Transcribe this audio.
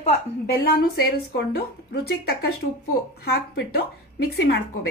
ಬೆಲ್ಲನೂ ಸೇರಿಸ್ಕೊಂಡು ರುಚಿಗೆ ತಕ್ಕಷ್ಟು ಉಪ್ಪು ಹಾಕ್ಬಿಟ್ಟು ಮಿಕ್ಸಿ ಮಾಡ್ಕೋಬೇಕು.